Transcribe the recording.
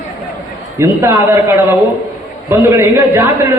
ಇಂಥ ಆಧಾರ್ ಕಾರ್ಡ್ ಅದಾವು ಬಂಧುಗಳೇ. ಹಿಂಗ ಜಾತ್ರೆ.